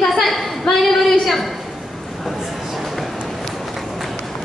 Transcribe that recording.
ださい。 My Revolution。